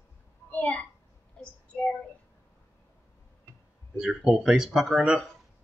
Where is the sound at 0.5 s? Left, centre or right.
Centre.